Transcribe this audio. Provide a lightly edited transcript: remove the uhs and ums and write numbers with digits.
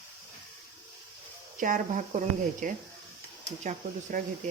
चार भाग करून घ्यायचे. चाकू दुसरा घेते.